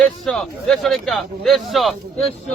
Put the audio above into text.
150, 150 টাকা, 150, 150।